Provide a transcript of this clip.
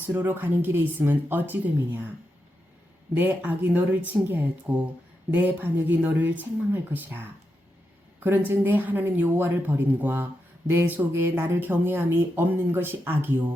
앗수르로 가는 길에 있음은 어찌 됨이냐. 내 악이 너를 징계하였고 내 반역이 너를 책망할 것이라. 그런즉 내 하나님 여호와를 버림과 내 속에 나를 경외함이 없는 것이 악이요.